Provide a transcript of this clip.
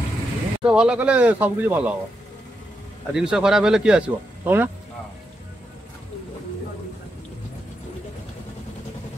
ଜିନିଷ ଭଲ କଲେ ସବୁ କିଛି ଭଲ ହବ, ଆଉ ଜିନିଷ ଖରାପ ହେଲେ କିଏ ଆସିବ କହୁନା?